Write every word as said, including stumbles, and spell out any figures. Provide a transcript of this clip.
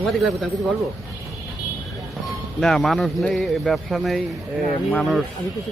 সাংবাদিক লাগবে তো, আমি কিছু বলবো? না, মানুষ নেই, ব্যবসা নেই, এ, মানুষ। আমি কিছু।